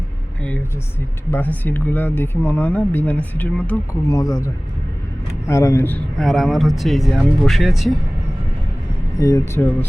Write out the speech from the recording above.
এই হচ্ছে সিট, বাসের সিটগুলো দেখে মনে হয় না বিমানের সিটের মতো, খুব মজার, আরামের। আর আমার হচ্ছে এই যে আমি বসে আছি, এই হচ্ছে অবস্থা।